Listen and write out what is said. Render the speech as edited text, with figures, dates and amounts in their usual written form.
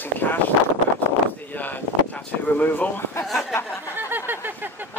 In cash that will go towards the tattoo removal.